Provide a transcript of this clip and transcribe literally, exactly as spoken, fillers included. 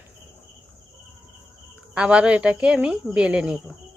আবারও এটাকে আমি বেলে নেব।